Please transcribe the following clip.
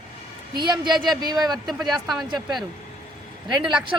PMJJBY వర్తింపజేస్తామని చెప్పారు. 2 లక్షల.